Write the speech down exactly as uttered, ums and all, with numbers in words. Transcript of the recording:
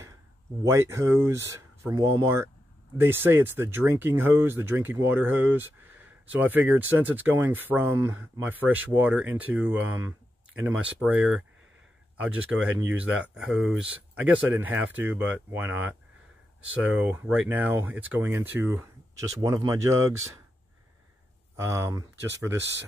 White hose from Walmart. They say it's the drinking hose, the drinking water hose. So I figured since it's going from my fresh water into, um, into my sprayer, I'll just go ahead and use that hose. I guess I didn't have to, but why not? So right now it's going into just one of my jugs, um, just for this